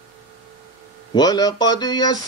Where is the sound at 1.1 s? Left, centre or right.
Centre.